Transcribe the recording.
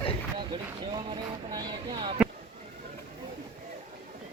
ઘડીક સેવામાં રહેવું, પણ અહીંયા ક્યાં?